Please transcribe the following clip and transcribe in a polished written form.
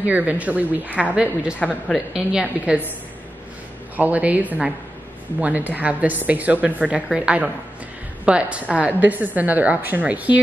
Here eventually we have it. We just haven't put it in yet because holidays and I wanted to have this space open for decorate. I don't know. But this is another option right here.